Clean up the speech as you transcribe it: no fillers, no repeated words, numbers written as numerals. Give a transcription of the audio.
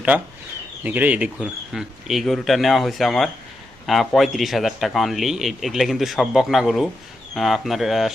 দেখি এদিক। এই গরুটা নেওয়া হয়েছে আমার 35,000 টাকা অনলি। এগুলা কিন্তু সব বকনা গরু আপনার।